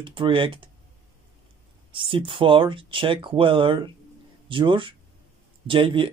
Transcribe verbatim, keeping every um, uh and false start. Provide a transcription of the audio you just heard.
Project. Step four. Check whether your J V.